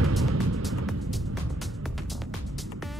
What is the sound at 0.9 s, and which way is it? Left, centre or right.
Music, centre.